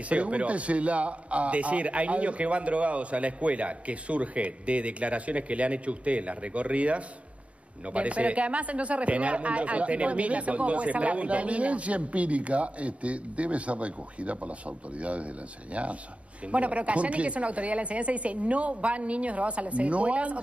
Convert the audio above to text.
Pregúntesela a decir, hay niños que van drogados a la escuela, que surge de declaraciones que le han hecho usted en las recorridas, no parece. Pero que además no se refiere al tipo de medicación como puede ser la evidencia empírica debe ser recogida por las autoridades de la enseñanza. Bueno, pero Cayani, que es una autoridad de la enseñanza, dice no van niños drogados a las escuelas.